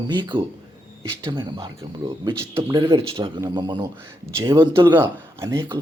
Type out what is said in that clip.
మీకు ఇష్టమైన మార్గంలో మీ చిత్తం నెరవేర్చలాగున మమ్మను జయవంతులుగా అనేకులు.